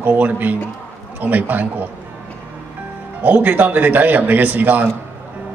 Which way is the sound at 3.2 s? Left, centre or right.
Right.